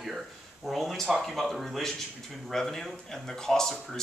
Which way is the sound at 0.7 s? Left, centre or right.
Centre.